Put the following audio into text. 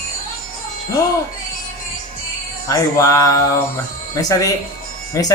Oh! Ay, wow! May